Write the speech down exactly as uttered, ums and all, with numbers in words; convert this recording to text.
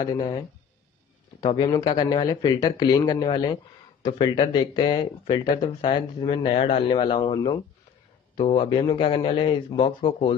देना है। तो अभी हम लोग क्या करने वाले हैं, फ़िल्टर क्लीन करने वाले हैं। तो फ़िल्टर देखते हैं, फ़िल्टर तो शायद इसमें नया डालने वाला हूँ हम लोग। तो अभी हम लोग क्या करने वाले हैं, इस बॉक्स को खोल।